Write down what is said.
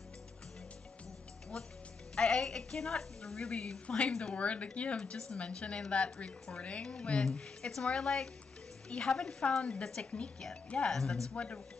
What I cannot really find the word that you have just mentioned in that recording, but it's more like you haven't found the technique yet. Yeah, that's what.